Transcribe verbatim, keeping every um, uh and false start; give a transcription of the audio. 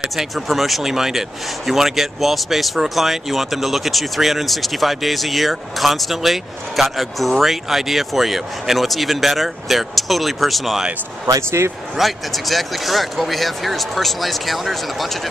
It's Hank from Promotionally Minded. You want to get wall space for a client, you want them to look at you three hundred sixty-five days a year, constantly? Got a great idea for you. And what's even better, they're totally personalized. Right, Steve? Right, that's exactly correct. What we have here is personalized calendars in a bunch of different